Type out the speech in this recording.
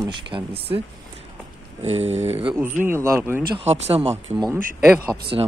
Kendisi. Ve uzun yıllar boyunca hapse mahkum olmuş. Ev hapsine.